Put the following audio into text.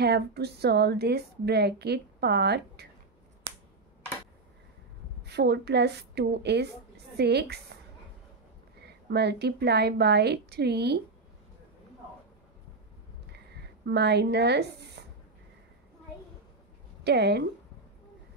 Have to solve this bracket part. 4 plus 2 is 6, multiply by 3 minus 10.